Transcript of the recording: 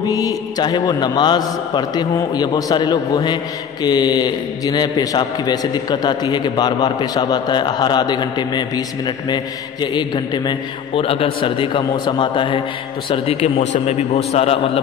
भी चाहे वो नमाज़ पढ़ते हों या बहुत सारे लोग वो हैं कि जिन्हें पेशाब की वैसे दिक्कत आती है कि बार बार पेशाब आता है, हर आधे घंटे में, 20 मिनट में या 1 घंटे में। और अगर सर्दी का मौसम आता है तो सर्दी के मौसम में भी बहुत सारा मतलब।